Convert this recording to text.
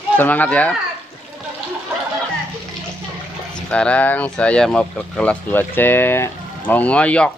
Semangat ya. Sekarang saya mau ke kelas 2C, mau ngoyok.